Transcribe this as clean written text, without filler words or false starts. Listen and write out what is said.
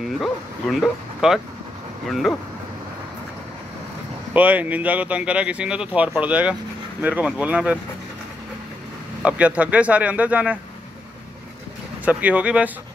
Gundu Gundu Thor Gundu. ओए Ninja को तंग करा किसी ने तो थॉर पड़ जाएगा, मेरे को मत बोलना फिर। अब क्या थक गए सारे, अंदर जाना है? सबकी होगी बस।